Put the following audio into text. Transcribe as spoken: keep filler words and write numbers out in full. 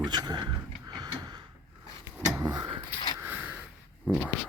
Ручка. Ага. Ну,